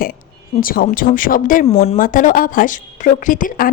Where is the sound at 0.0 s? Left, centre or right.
Left.